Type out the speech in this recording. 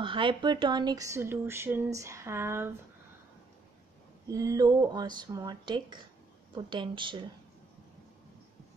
Hypertonic solutions have low osmotic potential.